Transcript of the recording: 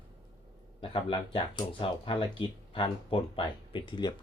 นะครับ หลังจากช่วงเช้าภารกิจผ่านพ้นไปเป็นที่เรียบ